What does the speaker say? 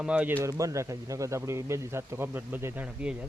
આવી જાય તો બંધ રાખે છે, નકર તો આપણી 2 દી સાત તો કમ્પ્લીટ બધા ધાણા પીએ જાય.